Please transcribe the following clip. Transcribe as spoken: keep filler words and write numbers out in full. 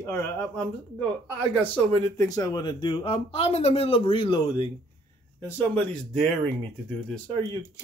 All right, I'm, I'm go. I got so many things I want to do. I'm I'm in the middle of reloading, and somebody's daring me to do this. Are you